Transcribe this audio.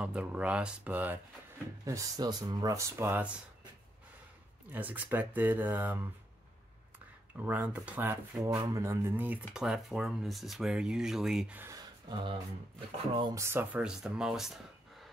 Of the rust, but there's still some rough spots as expected around the platform and underneath the platform. This is where usually the chrome suffers the most.